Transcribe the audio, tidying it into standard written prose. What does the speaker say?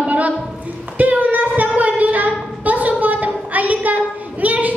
Наоборот. Ты у нас такой дурак по субботам, али как? Не.